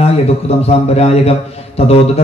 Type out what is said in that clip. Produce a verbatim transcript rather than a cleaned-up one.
യദുക്തം സാമ്പരായകം തതോ.